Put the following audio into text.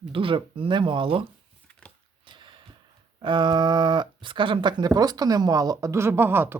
Дуже немало. Скажімо так, не просто немало, а дуже багато.